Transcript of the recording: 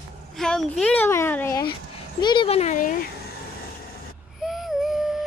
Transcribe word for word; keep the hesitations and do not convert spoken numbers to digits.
हम वीडियो बना रहे हैं, वीडियो बना रहे हैं।